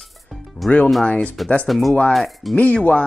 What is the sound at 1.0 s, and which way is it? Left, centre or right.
Speech, left.